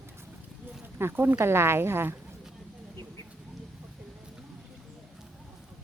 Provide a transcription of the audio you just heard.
คนกันหลายค่ะ